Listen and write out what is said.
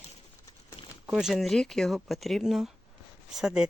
Кожен рік його потрібно садити.